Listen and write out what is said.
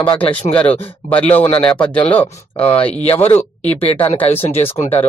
పనబాక లక్ష్మి గారు బరిలో ఉన్న నేపథ్యంలో ఎవరు ఈ పీఠాన్ని కైవసం చేసుకుంటారు?